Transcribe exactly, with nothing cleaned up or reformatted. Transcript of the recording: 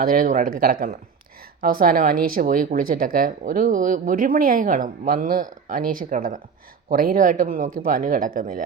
അതിലേ അടുക്ക് കിടക്കുന്നു. അവസാനം അനീഷ് പോയി കുളിച്ചിട്ടൊക്കെ ഒരു ഒരു മണിയായി കാണും വന്ന് അനീഷ് കിടന്ന്. കുറേ നേരമായിട്ടും നോക്കിയപ്പോൾ അനു കിടക്കുന്നില്ല.